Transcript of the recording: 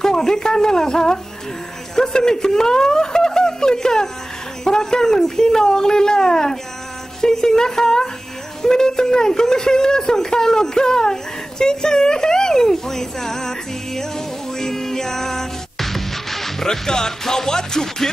กวดด้วยกันน่ะเหรอคะ ก็สนิทกันมากเลยค่ะ รักกันเหมือนพี่น้องเลยแหละ จริงๆนะคะ ไม่ได้ตำแหน่งก็ไม่ใช่เรื่องสำคัญหรอกค่ะ จริงๆ ประกาศภาวะฉุกคิด